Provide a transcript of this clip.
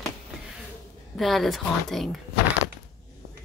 That is haunting.